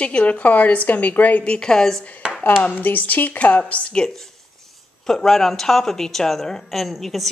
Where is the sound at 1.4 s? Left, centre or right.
Centre.